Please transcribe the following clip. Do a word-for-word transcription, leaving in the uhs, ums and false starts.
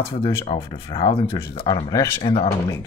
We dus over de verhouding tussen de arm rechts en de arm links.